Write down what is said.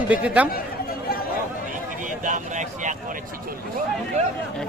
বিক্রির দাম? বিক্রির দাম রাখছি একবারে 46।